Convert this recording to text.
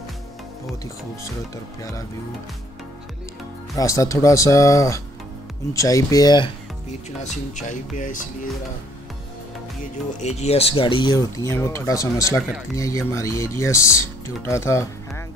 बहुत ही खूबसूरत और प्यारा व्यू। रास्ता थोड़ा सा ऊंचाई पे है, पीर चनासी ऊंचाई पे है, इसलिए ज़रा ये जो AGS गाड़ी ये होती हैं वो थोड़ा सा मसला करती हैं। ये हमारी AGS Toyota था।